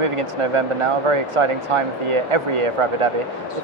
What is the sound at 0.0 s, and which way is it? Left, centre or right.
Speech, right.